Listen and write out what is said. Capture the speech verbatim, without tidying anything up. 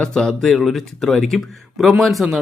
സാധ്യതയുള്ളൊരു ചിത്രമായിരിക്കും bromance എന്നാണ്.